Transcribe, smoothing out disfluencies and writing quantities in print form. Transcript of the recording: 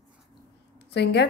So இங்கே.